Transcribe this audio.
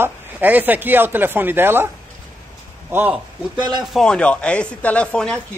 É esse aqui, é o telefone dela. Ó, o telefone, ó, é esse telefone aqui.